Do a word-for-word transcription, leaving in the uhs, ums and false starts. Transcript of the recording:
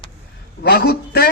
வகுத்த.